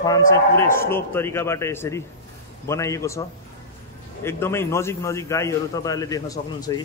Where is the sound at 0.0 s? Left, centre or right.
Centre.